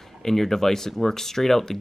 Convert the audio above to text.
in your device. It works straight out the